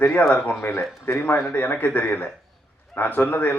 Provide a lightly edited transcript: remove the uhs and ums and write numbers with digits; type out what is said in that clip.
தெரியாதா இருக்கும் உண்மையில. தெரியுமா என்னன்னு எனக்கே தெரியல. நான் சொன்னது.